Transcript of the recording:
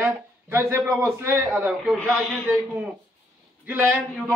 Quero dizer para você, Adão, que eu já agendei com o Guilherme e o